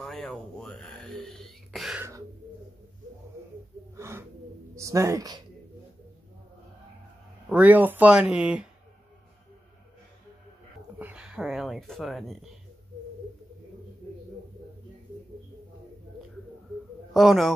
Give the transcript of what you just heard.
I awake? Snake. Real funny. Really funny. Oh no.